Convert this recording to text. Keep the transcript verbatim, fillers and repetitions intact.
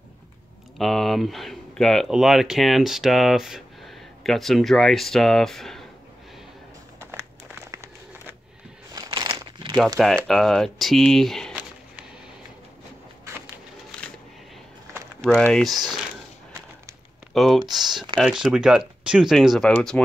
Um, got a lot of canned stuff. Got some dry stuff. Got that, uh, tea, rice, oats. Actually, we got two things of oats. One.